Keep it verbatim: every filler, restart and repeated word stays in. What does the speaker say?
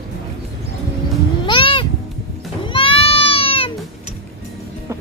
Mom! Mom!